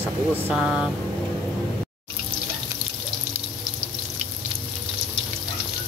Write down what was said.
Asakusa.